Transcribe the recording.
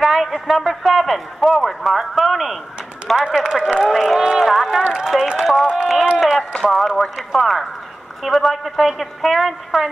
Tonight is number 7, forward Mark Boning. Mark has participated in soccer, baseball, and basketball at Orchard Farm. He would like to thank his parents, friends,